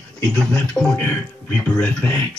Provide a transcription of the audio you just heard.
In the left corner, Reaper FX.